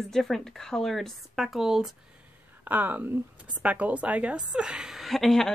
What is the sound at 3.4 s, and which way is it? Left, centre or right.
Speech, right.